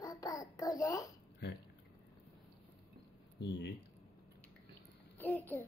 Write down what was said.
パパ、これ？はい。いい？ちょっと。